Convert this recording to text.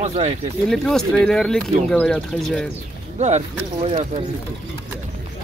Мозаика. Или пестрый, или арлекин, говорят хозяин. Да, говорят арлекин.